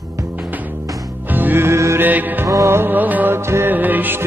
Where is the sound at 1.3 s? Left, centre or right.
Right.